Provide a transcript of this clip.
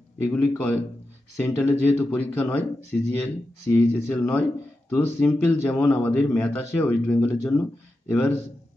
এগুলি সেন্ট্রালের যেহেতু পরীক্ষা নয়, সিজিএল সিএইচএসএল নয়, তো সিম্পল যেমন আমাদের ম্যাথ আসে ওয়েস্ট বেঙ্গলের জন্য, এবার।